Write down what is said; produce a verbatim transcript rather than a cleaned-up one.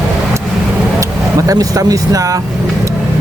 Matamis-tamis na.